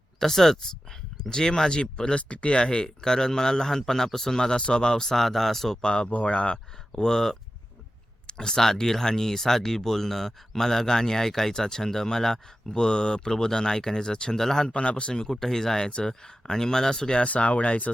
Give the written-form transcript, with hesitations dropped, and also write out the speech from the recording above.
तसंच जे माझी परिस्थिती आहे, कारण मला लहानपणापासून माझा स्वभाव साधा, सोपा, भोळा व साधी राहणी, साधी बोलणं, मला गाणी ऐकायचा छंद, मला प्रबोधन ऐकण्याचा छंद. लहानपणापासून मी कुठंही जायचं आणि मला सुद्धा असं आवडायचं.